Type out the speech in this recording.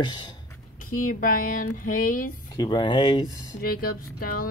Ke'Bryan Hayes. Ke'Bryan Hayes. Jacob Stallings.